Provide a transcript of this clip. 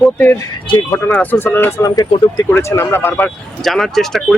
যে ঘটনা রাসূল সাল্লাল্লাহু আলাইহি সাল্লামকে কটূক্তি করেছেন, আমরা বারবার জানার চেষ্টা।